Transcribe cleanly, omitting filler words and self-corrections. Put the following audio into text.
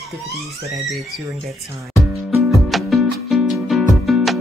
Activities that I did during that time.